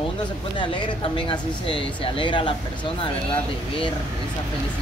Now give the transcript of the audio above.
Uno se pone alegre, también así se alegra la persona, ¿verdad? De ver esa felicidad.